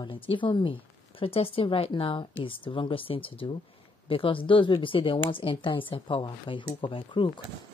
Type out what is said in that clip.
Even me, protesting right now is the wrongest thing to do, because those will be say they want enter inside power by hook or by crook.